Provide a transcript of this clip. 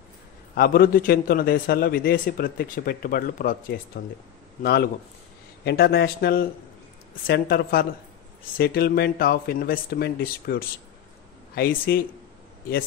అభివృద్ధి చెందుతున్న దేశాల్లో విదేశీ ప్రత్యక్ష పెట్టుబడులు ప్రోత్సహిస్తుంది. 4. International Centre for Settlement of Investment Disputes ICSID.